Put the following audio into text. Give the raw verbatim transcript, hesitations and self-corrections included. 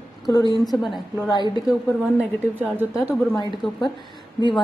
Chlorine से बना है। क्लोराइड के ऊपर one negative charge होता है तो ब्रोमाइड के ऊपर भी वन।